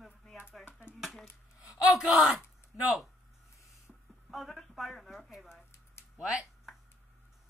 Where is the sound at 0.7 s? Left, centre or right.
Left.